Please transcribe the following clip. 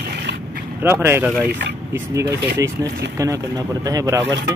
Rough रहेगा guys, इसलिए guys ऐसे इसमें चिकना करना पड़ता है बराबर से।